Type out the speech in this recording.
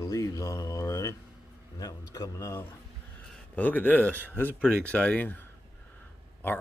The leaves on it already. And that one's coming out. But look at this. This is pretty exciting. Our